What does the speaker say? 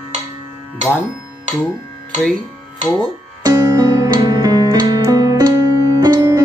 1 2 3 4.